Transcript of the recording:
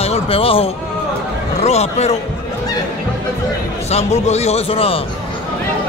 De golpe bajo Rojas, pero Sam Burgos dijo eso nada.